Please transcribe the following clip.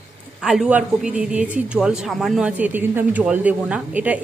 আলু আর কপি দিয়ে দিয়েছি, জল সামান্য আছে, এতে কিন্তু আমি জল দেবো না। এটা।